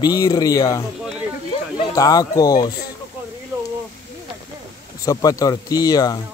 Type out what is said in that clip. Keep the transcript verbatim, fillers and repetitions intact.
Birria, tacos, sopa de tortilla.